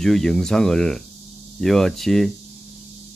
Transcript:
영상을 이와 같이.